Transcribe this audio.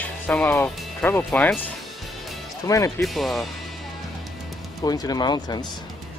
Some of our travel plans. Too many people are going to the mountains.